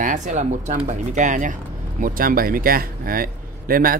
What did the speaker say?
Giá sẽ là 170k nhá, 170k. Đấy. Lên mã.